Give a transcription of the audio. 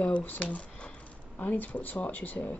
Go, so I need to put torches here.